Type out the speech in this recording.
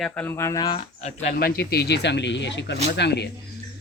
त्या कलमांची तेजी चांगली, ही अशी कलमं चांगली आहेत.